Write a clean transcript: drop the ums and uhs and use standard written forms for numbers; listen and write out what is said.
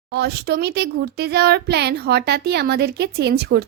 অষ্টমীতে ঘুরতে যাওয়ার প্ল্যান হঠাৎই আমাদেরকে চেঞ্জ করতে।